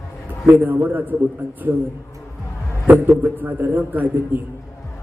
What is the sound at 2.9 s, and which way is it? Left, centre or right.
A man's voice, right.